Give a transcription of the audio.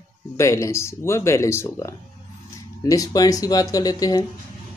Balance, वह balance होगा। Next point की बात कर लेते हैं।